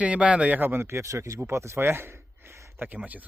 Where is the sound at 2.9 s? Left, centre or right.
Right.